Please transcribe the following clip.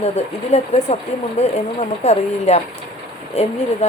ഇതിലെത്ര സത്യമുണ്ട് എന്ന് നമുക്കറിയില്ല. എന്നിരുന്നാലും.